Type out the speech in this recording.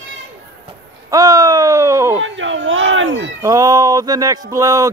Oh! 1-1. Oh, the next blow.